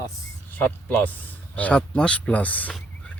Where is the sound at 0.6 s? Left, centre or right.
Left.